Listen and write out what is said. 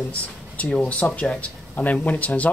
To your subject, and then when it turns up.